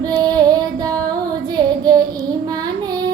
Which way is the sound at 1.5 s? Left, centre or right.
Centre.